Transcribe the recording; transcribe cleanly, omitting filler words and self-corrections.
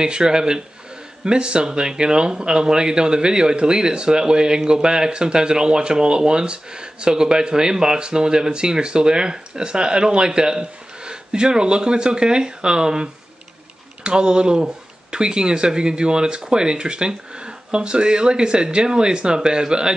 Make sure I haven't missed something, you know. When I get done with the video, I delete it so that way I can go back. Sometimes I don't watch them all at once, so I'll go back to my inbox and the ones I haven't seen are still there. I don't like that. The general look of it's okay. All the little tweaking and stuff you can do on it's quite interesting. So like I said, generally it's not bad, but I